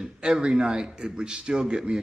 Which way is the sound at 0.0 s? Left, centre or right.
Right.